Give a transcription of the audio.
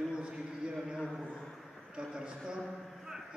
Приволжский федеральный округ, Татарстан.